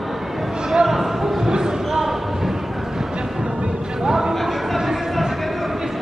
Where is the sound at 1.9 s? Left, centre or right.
Centre.